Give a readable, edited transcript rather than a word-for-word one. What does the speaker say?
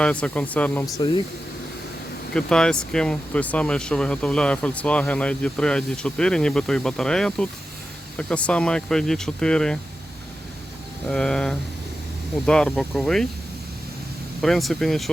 Концерном SAIC китайським, той самий, що виготовляє Volkswagen ID3, ID4, нібито і батарея тут така сама, як в ID4. Удар боковий. В принципі, нічого.